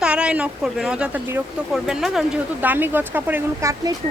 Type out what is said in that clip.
তারাই নক করবেন, অযথা বিরক্ত করবেন না, কারণ যেহেতু দামি গজ কাপড় এগুলো কাটলে একটু।